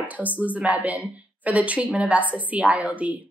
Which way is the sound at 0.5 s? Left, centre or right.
Right.